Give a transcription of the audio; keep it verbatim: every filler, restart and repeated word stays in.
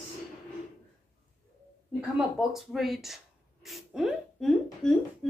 Ni kama box braid. Mm, mm, mm.